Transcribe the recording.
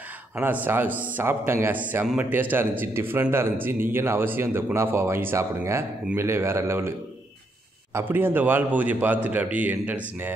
ஆனால் சாப்பிட்டேங்க, செம்ம டேஸ்ட்டாக இருந்துச்சு, டிஃப்ரெண்ட்டாக இருந்துச்சு. நீங்களும் அவசியம் இந்த குனாஃபா வாங்கி சாப்பிடுங்க, உண்மையிலே வேறு லெவலு. அப்படியே அந்த வால் பகுதியை பார்த்துட்டு அப்படியே என்ட்ரன்ஸ்.